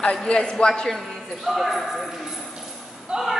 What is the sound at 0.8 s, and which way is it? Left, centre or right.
Speech, centre.